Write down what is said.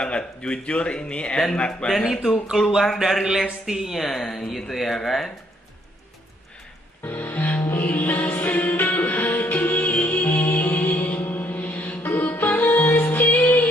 Banget. Jujur ini enak banget. Dan itu keluar dari Lestinya gitu ya kan. Bila sendu hadir, ku pasti.